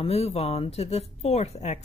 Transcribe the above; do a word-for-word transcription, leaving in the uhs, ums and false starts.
Move on to the fourth